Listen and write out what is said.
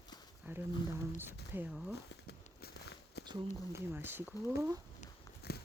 아름다운 숲에요. 좋은 공기 마시고.